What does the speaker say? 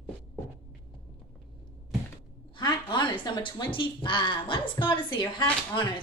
High honors, number 25. Why this card is here? High honors.